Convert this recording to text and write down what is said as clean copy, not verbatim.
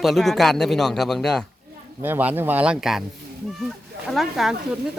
เปิดฤดูกาลเด้อพี่น้องครับเบิ่งเด้อ แม่หวานยังว่าอลังการ อลังการสุดมี